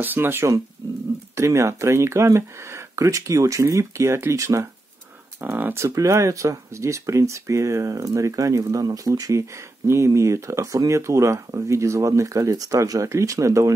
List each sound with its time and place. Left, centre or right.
0.0 s speech: right
0.8 s speech: right
1.3 s speech: right
5.4 s speech: right
5.8 s speech: right